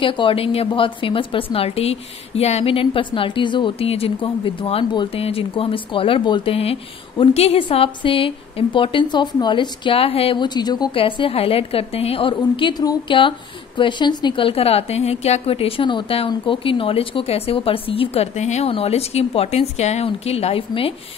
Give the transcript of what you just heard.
के अकॉर्डिंग या बहुत फेमस पर्सनालिटी या एमिनेंट पर्सनालिटीज जो होती हैं, जिनको हम विद्वान बोलते हैं, जिनको हम स्कॉलर बोलते हैं, उनके हिसाब से importance of knowledge क्या है, वो चीज़ों को कैसे हाईलाइट करते हैं और उनके थ्रू क्या क्वेश्चंस निकल कर आते हैं, क्या क्वेटेशन होता है उनको कि नॉलेज को कैसे वो परसीव करते हैं और नॉलेज की इंपॉर्टेंस क्या है उनकी लाइफ में।